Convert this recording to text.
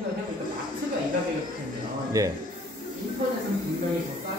해보니까 마트가 이 가격에 팔면 예. 인터넷은 분명히 더 싸게.